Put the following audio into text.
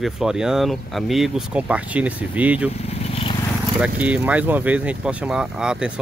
Floriano, amigos, compartilhem esse vídeo para que mais uma vez a gente possa chamar a atenção.